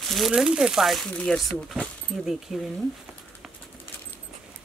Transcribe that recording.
Woollen पे party wear suit, ये देखिए बहनों।